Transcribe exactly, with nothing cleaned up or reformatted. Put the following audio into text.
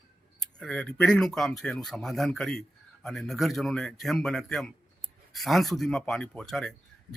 રિપેરિંગનું કામ છે એનું સમાધાન કરી અને નગરજનોને જેમ બને તેમ સાંજ સુધીમાં પાણી પહોંચાડે.